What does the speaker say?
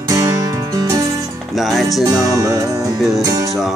Knights in armor built.